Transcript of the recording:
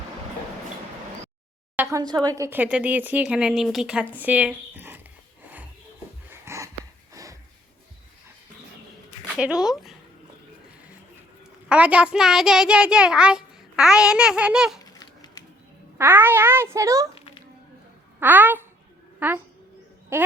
এখন সবাইকে খেতে দিয়েছি, এখানে নিমকি খাচ্ছে। শেরু আবার যাস না, আয় যায় যায় যায়, আয় আয়, এনে এনে আয় আয় শেরু আয় আয়।